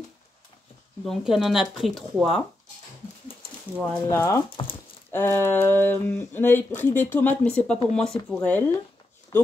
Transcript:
Donc, elle en a pris 3. Voilà. On a pris des tomates, mais c'est pas pour moi, c'est pour elle. Donc,